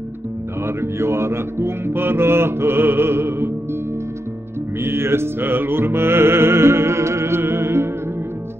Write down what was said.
Dar vioara cumpărată mie să-l urmez.